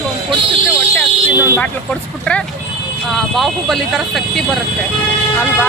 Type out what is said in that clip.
ಒಂದು ಕೊಡಿಸಿದ್ರೆ ಹೊಟ್ಟೆ ಹಸಿವು, ಇನ್ನೊಂದು ಬಾಟ್ಲು ಕೊಡಿಸ್ಬಿಟ್ರೆ ಬಾಹುಬಲಿ ಥರ ಶಕ್ತಿ ಬರುತ್ತೆ ಅಲ್ವಾ?